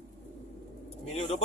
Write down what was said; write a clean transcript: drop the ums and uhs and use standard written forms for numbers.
Milio.